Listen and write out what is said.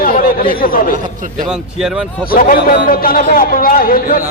এবং চেয়ারম্যান সকলকে অনুরোধ জানাবো আপনারা হেলমেট।